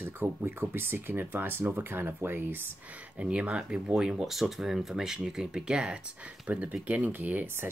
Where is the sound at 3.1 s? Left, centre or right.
Centre.